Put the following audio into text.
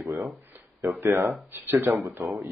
고요. 역대하 17장부터.